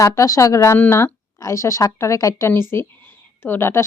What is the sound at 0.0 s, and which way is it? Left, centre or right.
A woman's voice, left.